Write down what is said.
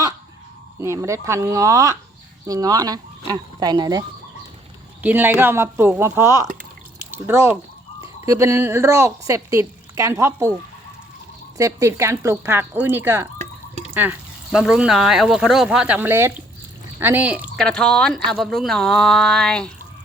เนี่ยเมล็ดพันธุ์เงาะนี่เงาะนะอ่ะใส่หน่อยเด้ กินอะไรก็เอามาปลูกมาเพาะ โรค คือเป็นโรคเสพติดการเพาะปลูก เสพติดการปลูกผักอุ้ยนี่ก็ อ่ะบำรุงหน่อยอะโวคาโดเพาะจากเมล็ด อันนี้กระท้อนเอาบำรุงหน่อย